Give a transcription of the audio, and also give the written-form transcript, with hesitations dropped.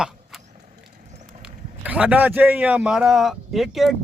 ખાડા છે અહીંયા મારા એક એક.